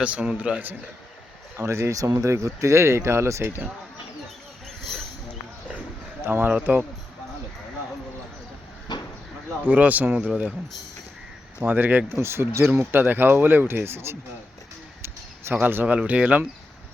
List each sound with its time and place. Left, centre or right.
0.0 s a man's voice: right
1.6 s speech: right
2.3 s speech: right
3.4 s speech: right
4.8 s a sound: centre
6.2 s speech: right
6.5 s speech: right
9.6 s a man's voice: right
11.6 s a man's voice: right
12.2 s speech: right
15.6 s a man's voice: right